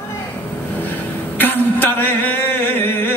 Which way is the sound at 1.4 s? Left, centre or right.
Left.